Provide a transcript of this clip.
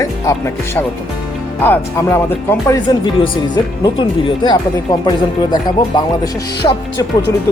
আপনাকে স্বাগতম। আজ আমরা আমাদের কম্প্যারিজন ভিডিও সিরিজের নতুন ভিডিওতে আপনাদের কম্প্যারিজন করে দেখাবো বাংলাদেশের সবচেয়ে প্রচলিত।